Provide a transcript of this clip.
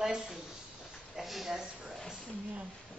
Blessings that He does for us. Amen.